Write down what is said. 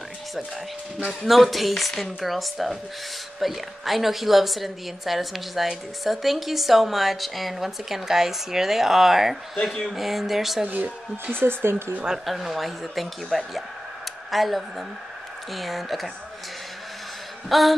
He's a guy. No, no taste in girl stuff. But yeah, I know he loves it in the inside as much as I do. So thank you so much. And once again, guys, here they are. Thank you. And they're so cute. He says thank you. I don't know why he said thank you, but yeah. I love them. And okay.